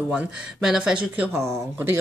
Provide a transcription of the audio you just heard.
揾 manufacturer coupon 嗰啲。